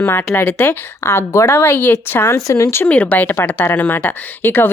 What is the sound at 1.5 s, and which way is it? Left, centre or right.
Speech, left.